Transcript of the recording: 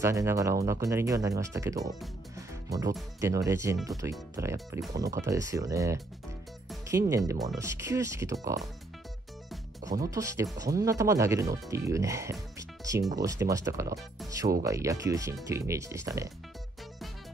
残念ながらお亡くなりにはなりましたけど、もうロッテのレジェンドといったらやっぱりこの方ですよね。近年でも始球式とか、この年でこんな球投げるのっていうね、ピッチングをしてましたから、生涯野球人っていうイメージでしたね。